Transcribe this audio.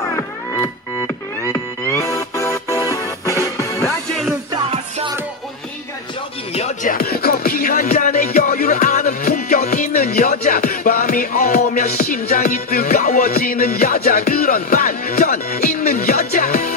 낮에는 따사로운 인간적인 여자, 커피 한 잔에 여유를 아는 품격 있는 여자, 밤이 오면 심장이 뜨거워지는 여자, 그런 반전 있는 여자.